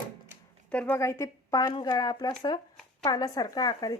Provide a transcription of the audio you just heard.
तर बघा इथे पानगळा आपला असं पानासारखा आकार.